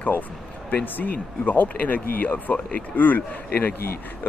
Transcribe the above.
Kaufen. Benzin, überhaupt Energie, Öl, Energie.